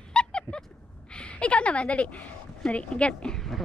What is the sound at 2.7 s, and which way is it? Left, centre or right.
Speech, left.